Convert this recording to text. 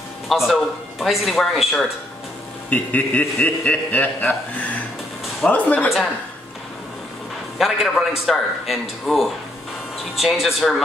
Also, why is he wearing a shirt? Well, Number 10. Gotta get a running start, and ooh, she changes her